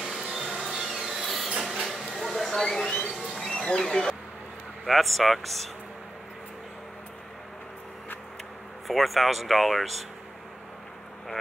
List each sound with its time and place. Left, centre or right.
0.0 s a sound: centre
3.4 s speech: centre
4.8 s speech: centre
8.8 s speech: centre